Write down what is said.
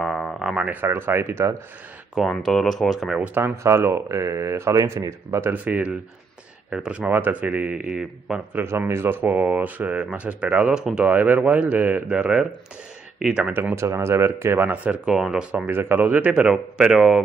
a manejar el hype y tal, con todos los juegos que me gustan. Halo, Halo Infinite, Battlefield, el próximo Battlefield y bueno, creo que son mis dos juegos más esperados, junto a Everwild de Rare. Y también tengo muchas ganas de ver qué van a hacer con los zombies de Call of Duty, pero